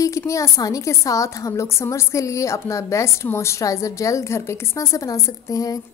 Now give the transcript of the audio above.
कितनी आसानी के साथ हम लोग समर्स के लिए अपना best moisturiser jail घर पे किस तरह से बना सकते हैं।